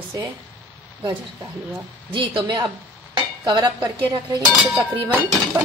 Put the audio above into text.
से गाजर का हलवा जी। तो मैं अब कवर अप करके रख रही हूँ। तो तकरीबन।